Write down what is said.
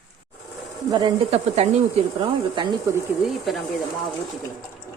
இப்போ 2 கப்பு தண்ணி ஊற்றிருக்கிறோம். இப்போ தண்ணி கொதிக்குது. இப்போ நம்ம இதை மாவு ஊற்றிக்கலாம்.